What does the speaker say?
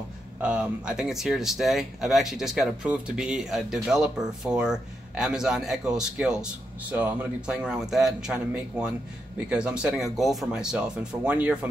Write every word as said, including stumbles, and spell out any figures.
Um, I think it's here to stay. I've actually just got approved to be a developer for Amazon Echo Skills. So I'm gonna be playing around with that and trying to make one because I'm setting a goal for myself. And for one year from